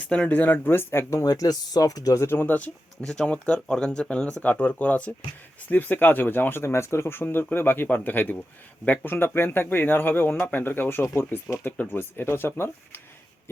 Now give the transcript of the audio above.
পাকিস্তানের designer dress, একদম weightless soft জর্জেটের মধ্যে আছে। নিচে চমৎকার অর্গানজা প্যানেল আছে, কাটওয়ার্ক করা আছে, স্লিভসে কাজ হবে, জামার সাথে ম্যাচ করে খুব সুন্দর করে। বাকি পার্ট দেখাই দিব। ব্যাক পোর্শনটা প্লেন থাকবে, ইনার হবে ওড়না, প্যান্টের কাপড় সহ 4 পিস প্রত্যেকটা ড্রেস। এটা হচ্ছে আপনার।